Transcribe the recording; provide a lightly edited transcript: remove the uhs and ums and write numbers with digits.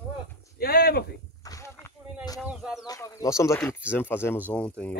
E aí, meu filho? Nós somos aquilo que fizemos ontem.